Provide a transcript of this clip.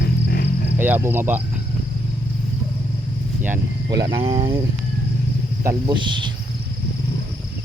Kaya bumaba. Yan, wala nang talbos.